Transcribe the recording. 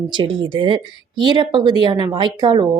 செடி இது. ஈரப்பகுதியான வாய்க்கால்.